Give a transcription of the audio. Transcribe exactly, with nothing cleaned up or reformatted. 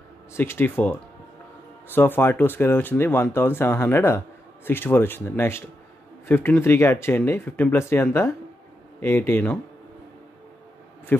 sixty four. So forty two square వచ్చింది one thousand seven hundred sixty four వచ్చింది. Next fifteen త్రీకి add చేయండి. Fifteen plus three ఎంత? Eighteen.